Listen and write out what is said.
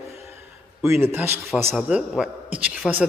Uyni tashqi fasadi va ichki fasadi.